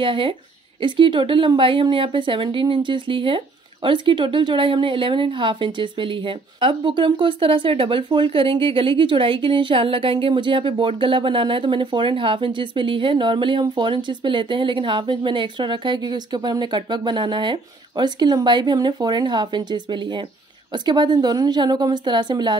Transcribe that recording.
है। इसकी टोटल लंबाई हमने यहाँ पे 17 इंचेस ली है और इसकी टोटल चौड़ाई हमने 11.5 इंचेस पे ली है। अब बुकरम को इस तरह से डबल फोल्ड करेंगे, गले की चौड़ाई के लिए निशान लगाएंगे। मुझे यहाँ पे बोट गला बनाना है तो मैंने 4.5 इंचेस पे ली है। नॉर्मली हम 4 इंचेस पे लेते हैं, लेकिन हाफ इंच मैंने एक्स्ट्रा रखा है क्योंकि उसके ऊपर हमने कटवर्क बनाना है। और इसकी लंबाई भी हमने 4.5 इंचेस पे ली है। उसके बाद इन दोनों निशानों को हम इस तरह से मिला।